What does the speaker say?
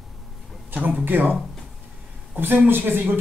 잠깐 볼게요. 곱셈 공식에서 이걸.